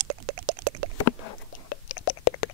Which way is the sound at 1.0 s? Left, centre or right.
Left.